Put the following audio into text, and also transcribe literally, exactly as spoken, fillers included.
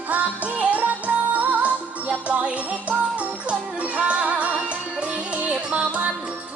หากพี่รักน้องอย่าปล่อยให้ต้องขึ้นคา รีบมามัน